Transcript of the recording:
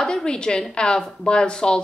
Other region of bile salt